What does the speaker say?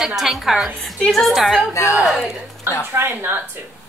Took 10 cards to start. So good. I'm trying not to.